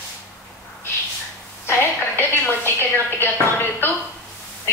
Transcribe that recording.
Saya kerja di majikan yang 3 tahun itu.